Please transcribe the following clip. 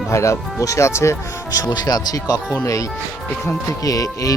ভাইরা বসে আছি কখন এই এখান থেকে এই।